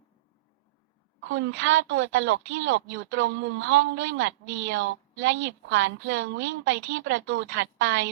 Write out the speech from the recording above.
คุณฆ่าตัวตลกที่หลบอยู่ตรงมุมห้องด้วยหมัดเดียว และหยิบขวานเพลิงวิ่งไปที่ประตูถัดไป